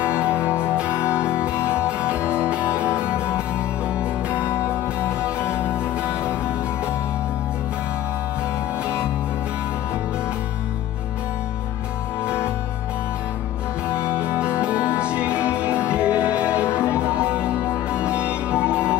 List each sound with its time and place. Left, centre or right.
0.0 s music: centre
13.8 s music: centre